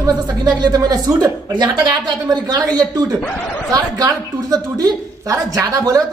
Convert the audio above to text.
में से सकीना के लिए तो मैंने सूट, और यहाँ तक आते आते मेरी गाना ये टूट, सारे गान टूटी तो टूटी, सारे ज्यादा बोले।